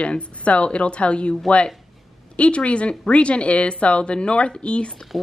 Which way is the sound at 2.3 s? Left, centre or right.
Left.